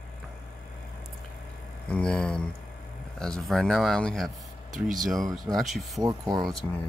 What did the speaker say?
And then, as of right now, I only have 3 zoas, well, actually 4 corals in here.